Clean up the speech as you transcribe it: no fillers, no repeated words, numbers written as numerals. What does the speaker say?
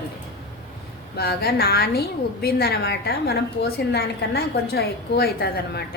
బాగా నాని ఉబ్బిందనమాట. మనం పోసిన దానికన్నా కొంచెం ఎక్కువ అవుతుంది అనమాట.